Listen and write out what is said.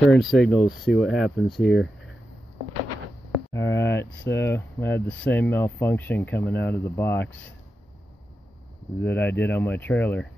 Turn signals, see what happens here. Alright, so I had the same malfunction coming out of the box that I did on my trailer.